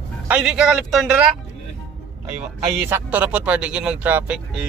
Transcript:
Ay, di ka ka left turn dira. Ay, sakto ra pod para di gid mag-traffic.